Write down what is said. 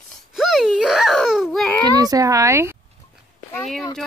Can you say hi? Are you enjoying?